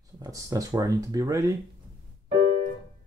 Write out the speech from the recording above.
So that's where I need to be ready.